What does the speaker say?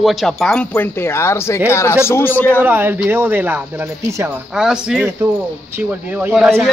Ahuachapán, Puente Arce, Cara Sucia. El video de la Leticia, va. Ah, sí. Estuvo chivo el video ahí. Por ahí.